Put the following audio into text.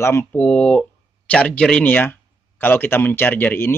Lampu charger ini ya. Kalau kita mencharger ini.